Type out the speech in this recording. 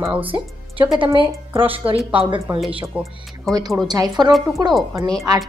આવશે. જો કે તમે ક્રશ કરી પાવડર પણ લઈ શકો. હવે થોડો જાયફળનો ટુકડો અને 8